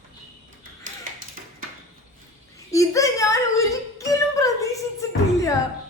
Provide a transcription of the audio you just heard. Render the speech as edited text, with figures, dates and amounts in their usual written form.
ഇത് ഞാൻ ഒരിക്കലും പ്രതീക്ഷിച്ചിട്ടില്ല.